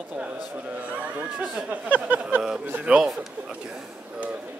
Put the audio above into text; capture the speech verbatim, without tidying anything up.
Dat is voor de broodjes. Uh, ja, oké. Uh,